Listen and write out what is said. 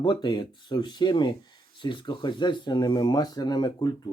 Работает со всеми сельскохозяйственными масляными культурами.